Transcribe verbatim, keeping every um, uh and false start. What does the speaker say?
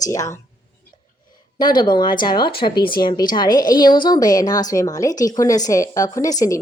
ကြည့်အောင်။နောက်တစ်ပုံကကြတော့ trapezium ပေးထားတယ်အရင်ဆုံးဘယ်အနားဆွဲမှာလဲဒီရှစ်ဆယ် ကိုး စင်တီ